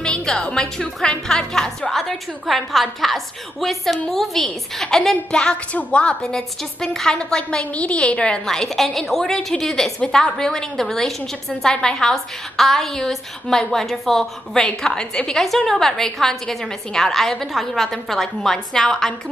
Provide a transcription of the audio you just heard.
Mango, my true crime podcast, or other true crime podcasts, with some movies, and then back to WAP, and it's just been kind of like my mediator in life. And in order to do this without ruining the relationships inside my house, I use my wonderful Raycons. If you guys don't know about Raycons, you guys are missing out. I have been talking about them for like months now. I'm